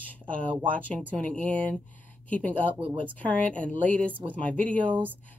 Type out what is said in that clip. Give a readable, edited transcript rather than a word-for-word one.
Watching, tuning in, keeping up with what's current and latest with my videos.